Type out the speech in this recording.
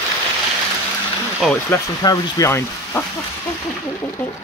Oh, it's left some carriages behind.